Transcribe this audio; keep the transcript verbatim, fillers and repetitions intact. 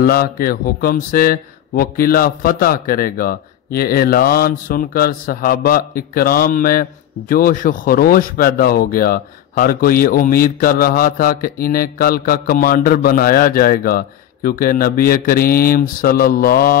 अल्लाह के हुक्म से वो किला फ़तह करेगा। ये ऐलान सुनकर सहाबा इकराम में जोश खरोश पैदा हो गया। हर कोई ये उम्मीद कर रहा था कि इन्हें कल का कमांडर बनाया जाएगा, क्योंकि नबी करीम सल्लल्लाहु।